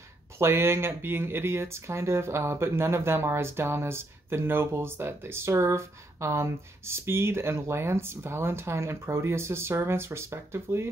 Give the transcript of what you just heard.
Playing at being idiots, kind of, but none of them are as dumb as the nobles that they serve. Speed and Lance, Valentine and Proteus' servants, respectively.